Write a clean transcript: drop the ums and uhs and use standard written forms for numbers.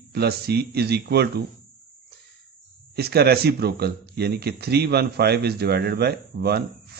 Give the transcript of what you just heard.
Plus c is equal to इसका reciprocal, यानी कि 315 is divided by 1।